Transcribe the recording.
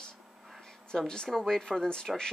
So I'm just going to wait for the instructions.